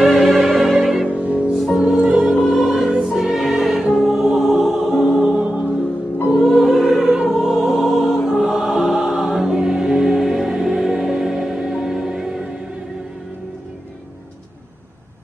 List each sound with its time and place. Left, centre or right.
0.0 s music: centre
1.0 s music: right
1.5 s music: centre
5.2 s music: centre
6.3 s music: centre
8.4 s choir: centre